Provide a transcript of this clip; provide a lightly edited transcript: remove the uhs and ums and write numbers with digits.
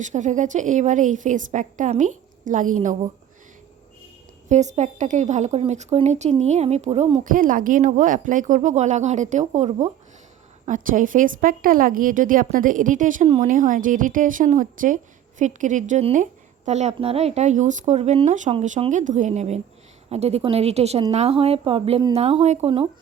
পরিষ্কার হয়ে গেছে। এইবারে এই ফেস প্যাকটা আমি লাগিয়ে নেবো। ফেস প্যাকটাকে ভালো করে মিক্স করে নিচ্ছি, নিয়ে আমি পুরো মুখে লাগিয়ে নেবো, অ্যাপ্লাই করব, গলা ঘাড়েতেও করব। আচ্ছা, এই ফেস প্যাকটা লাগিয়ে যদি আপনাদের ইরিটেশন মনে হয় যে ইরিটেশন হচ্ছে ফিটকিরির জন্যে, তাহলে আপনারা এটা ইউজ করবেন না, সঙ্গে সঙ্গে ধুয়ে নেবেন। আর যদি কোনো ইরিটেশন না হয়, প্রবলেম না হয় কোনো,